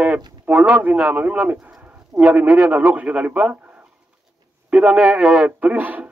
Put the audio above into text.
Πολλών δυνάμεων, δεν μιλάμε μια διμοιρία, ένας λόχος κτλ. Πήρανε τρεις.